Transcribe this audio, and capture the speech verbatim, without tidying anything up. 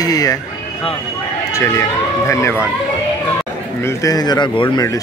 ही है। हाँ। चलिए धन्यवाद। मिलते हैं ज़रा गोल्ड मेडलिस्ट।